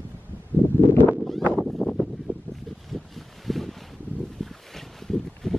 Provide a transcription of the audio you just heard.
(no speech)